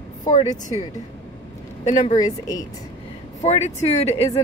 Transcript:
Fortitude. The number is 8. Fortitude is an